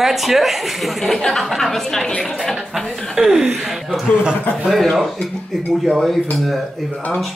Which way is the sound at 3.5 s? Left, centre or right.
Centre.